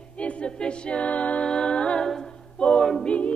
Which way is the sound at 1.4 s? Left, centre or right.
Centre.